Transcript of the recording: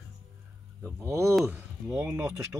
Jawohl, morgen nach der Stunde.